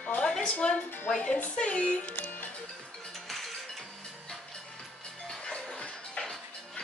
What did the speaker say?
Or this one. Wait and see.